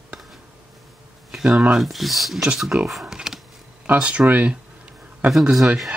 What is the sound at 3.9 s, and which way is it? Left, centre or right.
Speech, centre.